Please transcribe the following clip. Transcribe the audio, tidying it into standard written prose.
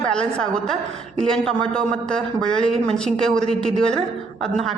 Balance ಆಗುತ್ತೆ. ಇಲ್ಲಿ ಏನು ಟೊಮೆಟೊ ಮತ್ತು ಬೆಳ್ಳುಳ್ಳಿ, ಮೆಣಸಿನ್ಕಾಯಿ ಹುರಿದಿಟ್ಟಿದ್ದೀವಲ್ರಿ, ಅದನ್ನ.